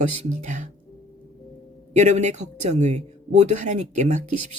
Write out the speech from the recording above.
것입니다. 여러분의 걱정을 모두 하나님께 맡기십시오.